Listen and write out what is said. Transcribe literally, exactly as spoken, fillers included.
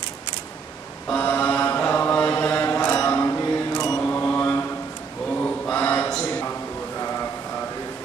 ปาทวยธรรมิโน อุปัชชิ สุราปริ